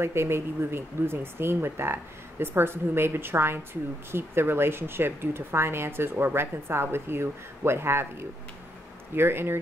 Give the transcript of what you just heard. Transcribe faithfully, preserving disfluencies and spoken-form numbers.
Like they may be losing, losing steam with that. This person who may be trying to keep the relationship due to finances or reconcile with you, what have you. Your energy.